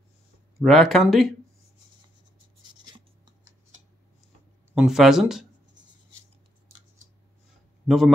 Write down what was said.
Rare Candy. Unfezant. Another